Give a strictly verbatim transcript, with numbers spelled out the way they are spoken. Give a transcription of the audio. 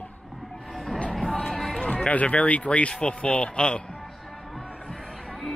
That was a very graceful fall. Oh.